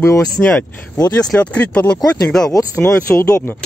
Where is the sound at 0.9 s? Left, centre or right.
Left.